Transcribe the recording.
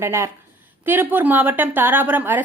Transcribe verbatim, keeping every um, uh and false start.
திருப்பூர் மாவட்டம் தாராபுரம் அரசு.